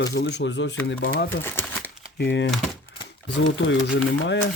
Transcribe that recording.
Залишилось зовсім небагато. І золотої вже немає.